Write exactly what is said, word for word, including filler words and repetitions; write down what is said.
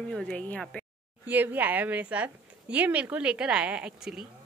हो जाएगी यहाँ पे। ये भी आया मेरे साथ, ये मेरे को लेकर आया है एक्चुअली।